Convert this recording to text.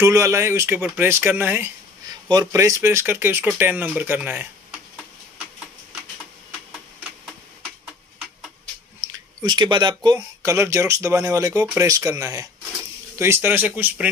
Tool वाला है उसके ऊपर प्रेस करना है और प्रेस करके उसको 10 नंबर करना है। उसके बाद आपको कलर जेरोक्स दबाने वाले को प्रेस करना है। तो इस तरह से कुछ प्रिंट।